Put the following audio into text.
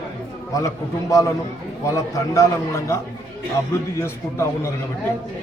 వాళ్ళ కుటుంబాలను, వాళ్ళ తండాలను కూడా అభివృద్ధి చేసుకుంటా ఉన్నారు. కాబట్టి.